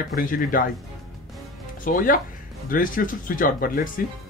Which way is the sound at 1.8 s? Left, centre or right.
Left.